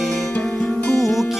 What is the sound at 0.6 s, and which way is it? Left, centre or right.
Music, left.